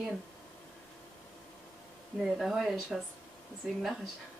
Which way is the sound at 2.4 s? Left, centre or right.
Centre.